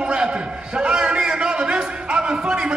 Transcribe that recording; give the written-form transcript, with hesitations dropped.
Rapping. The irony in all of this, I've been funny.